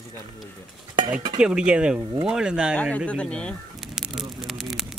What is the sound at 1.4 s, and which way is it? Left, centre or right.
Speech, centre.